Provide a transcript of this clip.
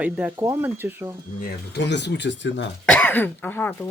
Йде комен чи що? Ні, ну то несуча стіна. Ага, то.